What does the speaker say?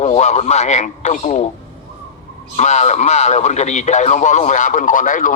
ฮู้ว่าเพิ่นมาแฮง เทิงปู่ มาแล้วเพิ่นก็ดีใจ หลวงพ่อลงไปหาเพิ่นก่อนได้ ล